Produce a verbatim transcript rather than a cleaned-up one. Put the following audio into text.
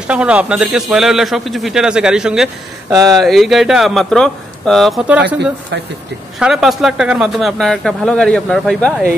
চেষ্টা করলাম আপনাদেরকে। স্পয়লার সব কিছু ফিটেড আছে গাড়ির সঙ্গে। এই গাড়িটা মাত্র কত রাখছেন? সাড়ে পাঁচ লাখ টাকার মাধ্যমে আপনার একটা ভালো গাড়ি আপনারা পাইবা। এই।